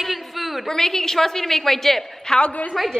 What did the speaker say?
Making food. We're making, she wants me to make my dip. How good is my dip?